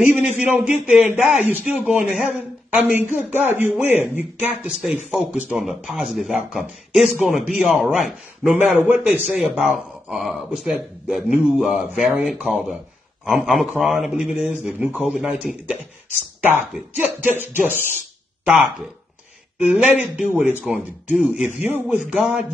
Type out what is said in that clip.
Even if you don't get there and die, you're still going to heaven. I mean, good God, you win. You got to stay focused on the positive outcome. It's going to be all right. No matter what they say about, what's that new variant called Omicron, I believe it is, the new COVID-19. Stop it. Just stop it. Let it do what it's going to do. If you're with God,